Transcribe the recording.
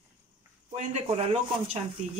Pueden decorarlo con chantilly.